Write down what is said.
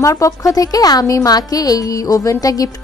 আমার পক্ষ থেকে আমি মাকে এই ওভেনটা গিফট।